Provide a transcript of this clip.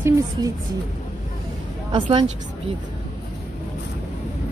Всеми следит. Асланчик спит.